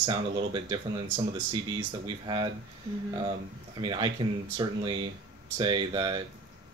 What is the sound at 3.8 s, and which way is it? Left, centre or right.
Speech, centre.